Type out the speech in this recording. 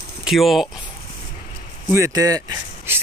木を植えて。